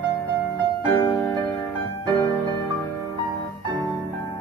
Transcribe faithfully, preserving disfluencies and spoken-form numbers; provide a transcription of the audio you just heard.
(no speech)